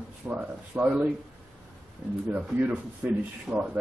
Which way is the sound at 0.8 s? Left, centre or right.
Centre.